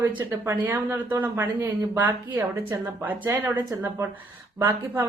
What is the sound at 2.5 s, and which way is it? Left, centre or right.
Speech, right.